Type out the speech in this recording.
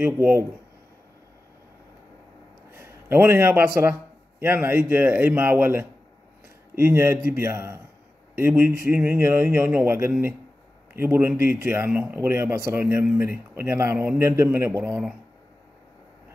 Ịgwọ ọgwụ. Enwere ihe gbasara ya na ije ime awele, inye dibịa, inyere inye onye ụwa gị nri, igburu ndị ichie anụ. Enwere ihe gbasara onye mmiri, onye na-arụ, onye ndị mmiri kpọrọ ọrụ.